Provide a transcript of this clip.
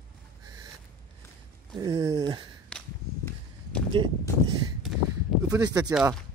で、ウプ主たちは。